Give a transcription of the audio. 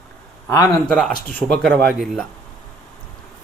ಆ ನಂತರ ಅಷ್ಟು ಶುಭಕರವಾಗಿಲ್ಲ.